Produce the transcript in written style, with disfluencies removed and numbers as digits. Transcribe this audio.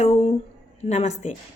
Hello, నమస్తే.